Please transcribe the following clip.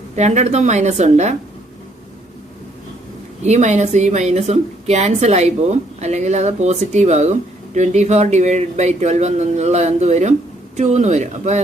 രണ്ടിടത്തും മൈനസ് ഉണ്ട്. ഈ മൈനസും ഈ മൈനസും ക്യാൻസൽ ആയി പോവും, അല്ലെങ്കിൽ അത് പോസിറ്റീവ് ആകും. 24 divided by 12 എന്നുള്ള എന്ത് വരും? 2 എന്ന് വരും. അപ്പോൾ